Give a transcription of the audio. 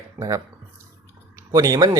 นะครับ พวกนี้มัน